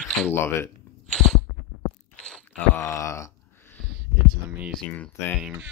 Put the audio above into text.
I love it. It's an amazing thing.